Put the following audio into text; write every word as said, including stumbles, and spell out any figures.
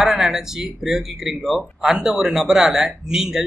நினைச்சு பிரயோகிக்கிறீங்களோ அந்த ஒரு நபரால நீங்கள்.